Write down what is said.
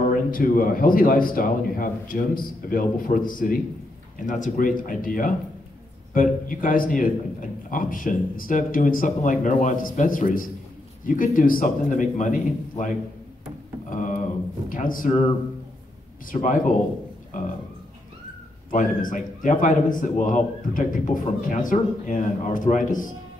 Are into a healthy lifestyle and you have gyms available for the city, and that's a great idea. But you guys need an option. Instead of doing something like marijuana dispensaries, you could do something to make money, like cancer survival vitamins. Like they have vitamins that will help protect people from cancer and arthritis.